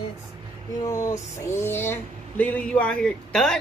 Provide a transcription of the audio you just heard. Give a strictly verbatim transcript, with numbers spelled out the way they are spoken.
You know what I'm saying? Lily, you out here thud.